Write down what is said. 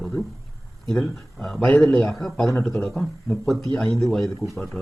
இதில் வயதில்லையாக 18 தொடக்கம் 35 வயதுக்கு உட்பட்ட.